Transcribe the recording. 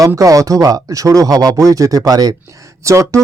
দমকা অথবা ঝোড়ো হাওয়া বয়ে যেতে পারে।